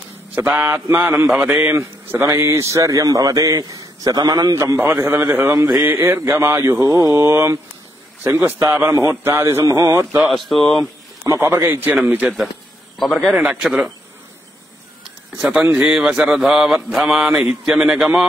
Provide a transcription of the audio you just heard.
శతాత్మానం భవతి, శతమైశ్వర్యం భవతి, శతమనంతం భవతి, శతమితి శతం దీర్ఘమాయు. శంకుస్థాపన ముహూర్తాది సుముహూర్తో అస్తు. అమ్మ కొబ్బరికాయ ఇచ్చాను మీ చేత, కొబ్బరికాయ రెండు అక్షతలు. శతం జీవ శరధో వర్ధమాన ఇత్యమినగమో.